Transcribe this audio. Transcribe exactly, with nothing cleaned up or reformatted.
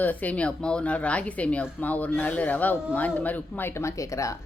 சேமியா உப்புமா, ஒரு நாள் ராகி சேமியா உப்புமா, ஒரு நாள் ரவா உப்புமா, இந்த மாதிரி உப்புமா ஐட்டமாக கேட்குறா.